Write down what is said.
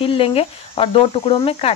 छील लेंगे और दो टुकड़ों में काट।